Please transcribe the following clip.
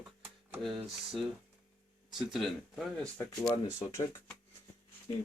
z cytryny. To jest taki ładny soczek. I